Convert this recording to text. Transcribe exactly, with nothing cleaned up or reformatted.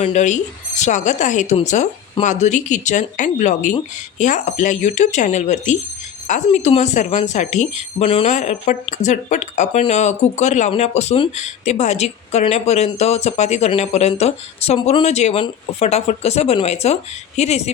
मंडळी, स्वागत आहे तुमचं माधुरी kitchen and blogging ह्या आपल्या यूट्यूब चॅनलवरती. आज मी तुम्हा सर्वांसाठी बनवणार पट झटपट आपण कुकर लावण्यापासून ते भाजी करण्यापर्यंत, चपाती करण्यापर्यंत संपूर्ण जेवण फटाफट कसं बनवायचं ही रेसिपी.